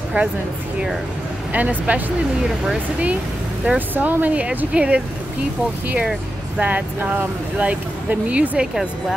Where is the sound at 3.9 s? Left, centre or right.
Right.